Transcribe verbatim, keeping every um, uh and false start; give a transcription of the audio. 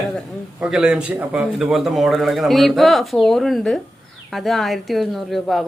Okay അല്ലേ ജംഷി? അപ്പൊ ഇതുപോലത്തെ മോഡലുകളൊക്കെ നമ്മൾ ഇനിയിപ്പോ ഫോർ ഉണ്ട്, അത് ആയിരത്തി ഒരുന്നൂറ് രൂപ.